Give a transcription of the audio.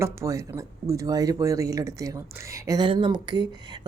പോയേക്കണം, ഗുരുവായൂർ പോയി റീലെടുത്തേക്കണം. ഏതായാലും നമുക്ക്.